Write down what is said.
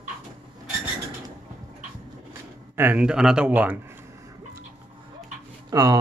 And another one.